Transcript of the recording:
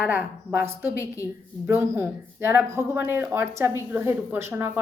তারা বাস্তবিকই ব্রহ্ম। যারা ভগবানের অর্চা বিগ্রহের উপাসনা।